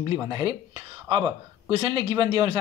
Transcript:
Simply भन्दाखेरि अब क्वेसनले given दिएअनुसार।